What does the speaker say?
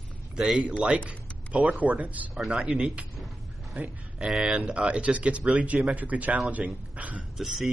They, like polar coordinates, are not unique, right? And it just gets really geometrically challenging to see.